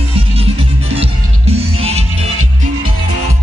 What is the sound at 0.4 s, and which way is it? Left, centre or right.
Music, centre.